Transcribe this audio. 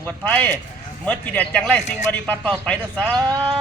หมดภัยเมื่อจีเดียดจังไรสิ่งบริปัดเป่าไปเด้อสา